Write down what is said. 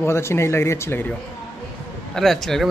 बहुत अच्छी नहीं लग रही, अच्छी लग रही हो। अरे अच्छी लग रही है।